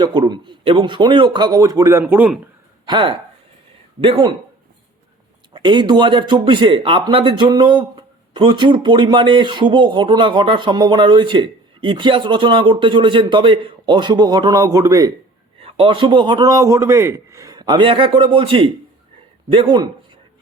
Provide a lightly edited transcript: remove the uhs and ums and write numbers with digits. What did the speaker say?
করুন এবং শনি রক্ষা কবচ পরিধান করুন। হ্যাঁ, দেখুন, এই 2024-এ আপনাদের জন্য প্রচুর পরিমাণে শুভ ঘটনা ঘটার সম্ভাবনা রয়েছে। ইতিহাস রচনা করতে চলেছেন, তবে অশুভ ঘটনাও ঘটবে, অশুভ ঘটনাও ঘটবে। আমি এক এক করে বলছি, দেখুন।